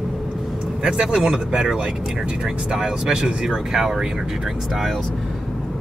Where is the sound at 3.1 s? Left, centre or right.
Right.